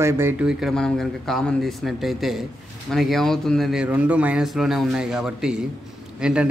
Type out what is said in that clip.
By two ఇక్కడ మనం కనుక కామన్ తీసినట్టయితే మనకి ఏమవుతుందండి? రెండు మైనస్లోనే ఉన్నాయి కాబట్టి ఏంటంటే.